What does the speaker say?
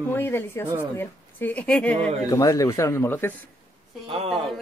Muy deliciosos estuvieron. Sí. ¿Y comadre le gustaron los molotes? Sí,